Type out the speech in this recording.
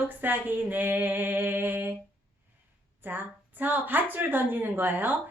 속삭이네. 자, 저 밧줄 던지는 거예요.